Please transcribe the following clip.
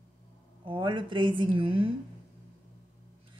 Óleo 3 em 1.